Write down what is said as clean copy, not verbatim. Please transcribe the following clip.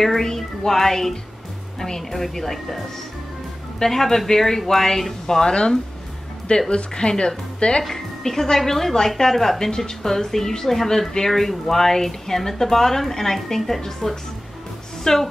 Very wide, I mean, it would be like this, but have a very wide bottom that was kind of thick, because I really like that about vintage clothes. They usually have a very wide hem at the bottom, and I think that just looks so